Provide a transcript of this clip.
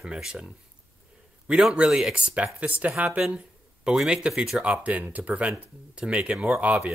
Permission. We don't really expect this to happen, but we make the feature opt-in to make it more obvious.